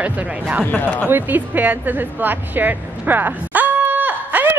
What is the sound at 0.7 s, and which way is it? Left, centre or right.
Speech, left.